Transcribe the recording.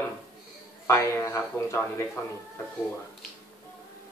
ไฟนะครับวงจรอิเล็กทรอนิกส์ตะกั่ว